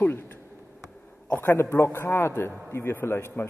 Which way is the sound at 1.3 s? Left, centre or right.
Left.